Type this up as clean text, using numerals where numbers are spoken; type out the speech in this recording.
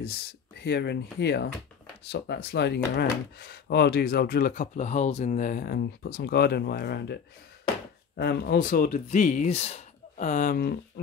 Here and here, stop that sliding around. What I'll do is I'll drill a couple of holes in there and put some garden wire around it. Also ordered these.